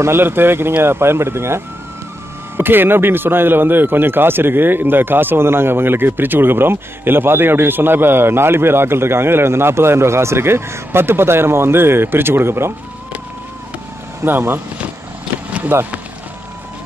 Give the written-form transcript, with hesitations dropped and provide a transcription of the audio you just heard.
நல்ல ஒரு தேவைக்கு நீங்கள் பயன்படுத்துங்க. ஓகே, என்ன அப்படின்னு சொன்னால் இதில் வந்து கொஞ்சம் காசு இருக்குது. இந்த காசை வந்து நாங்கள் அவங்களுக்கு பிரித்து கொடுக்க போகிறோம். இதில் பார்த்தீங்க அப்படின்னு சொன்னால் இப்போ 4 பேர் ஆட்கள் இருக்காங்க. இதில் வந்து 40,000 ரூபா காசு இருக்குது. 10 10,000 வந்து பிரித்து கொடுக்க போகிறோம். இந்தாம்மா, இந்தா.